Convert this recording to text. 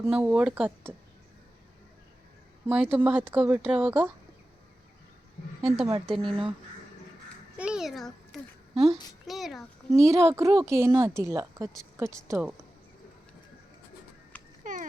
ನಾವು ಓಡ್ಕತ್ತು ಮೈ ತುಂಬ ಹತ್ಕೊಬಿಟ್ರೆ ಅವಾಗ ಎಂತ ಮಾಡ್ತೇನೆ ನೀನು? ನೀರು ಹಾಕ್ತು. ಹಾಂ? ನೀರು ಹಾಕು. ನೀರು ಹಾಕ್ರು ಅವಕ್ಕೆ ಏನೂ ಆತಿಲ್ಲ, ಕಚ್ತವು.